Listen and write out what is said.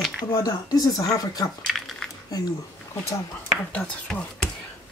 About that. This is a half a cup and quarter of that as well.